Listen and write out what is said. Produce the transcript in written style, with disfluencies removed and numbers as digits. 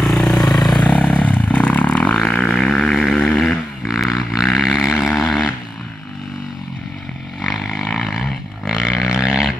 (no speech)